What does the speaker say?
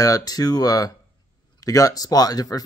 They got spot different.